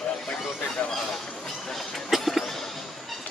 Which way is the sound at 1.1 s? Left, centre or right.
Centre.